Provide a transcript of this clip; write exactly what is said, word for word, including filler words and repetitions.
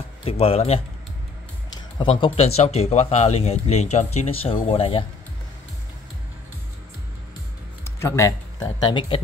Tuyệt vời lắm nha. Ở phân khúc trên sáu triệu các bác liên hệ liền cho em Chiến đến sở hữu bộ này nha. Rất đẹp, tay mic.